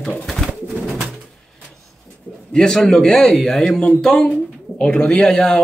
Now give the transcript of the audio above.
Todo. Y eso es lo que hay, hay un montón. Otro día ya.